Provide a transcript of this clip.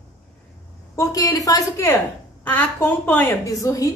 Porque ele faz o quê? Acompanha. Bizu.